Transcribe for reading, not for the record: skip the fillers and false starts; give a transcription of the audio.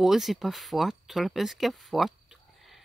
Pose pra foto, ela pensa que é foto.